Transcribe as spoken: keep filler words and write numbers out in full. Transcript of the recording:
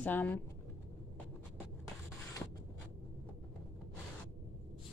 Some.